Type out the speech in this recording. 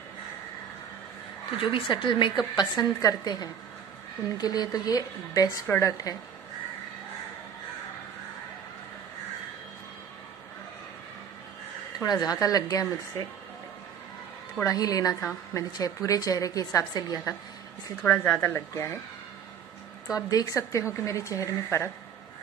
तो जो भी सटल मेकअप पसंद करते हैं उनके लिए तो ये बेस्ट प्रोडक्ट है। थोड़ा ज़्यादा लग गया मुझसे, थोड़ा ही लेना था, मैंने पूरे चेहरे के हिसाब से लिया था इसलिए थोड़ा ज़्यादा लग गया है। तो आप देख सकते हो कि मेरे चेहरे में फ़र्क।